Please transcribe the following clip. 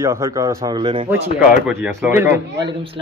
آخر کار اساں اگلے نے گھر پہنچی ہیں۔ السلام علیکم۔ بالکل، وعلیکم السلام۔